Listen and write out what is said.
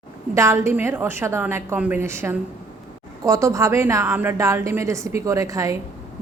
ডাল ডিমের অসাধারণ এক কম্বিনেশন। কতভাবেই না আমরা ডাল ডিমের রেসিপি করে খাই।